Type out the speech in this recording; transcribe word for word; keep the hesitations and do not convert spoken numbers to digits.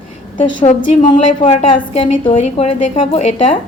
তো সবজি মোগলাই পরোটা আজকে আমি তৈরি করে দেখাবো। এটা।